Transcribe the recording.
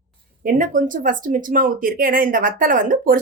எண்ணெய் கொஞ்சம் ஃபஸ்ட்டு மிச்சமாக ஊற்றிருக்கேன். ஏன்னா இந்த வத்தலை வந்து